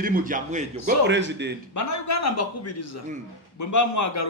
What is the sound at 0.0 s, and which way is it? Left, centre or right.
A man's voice, centre.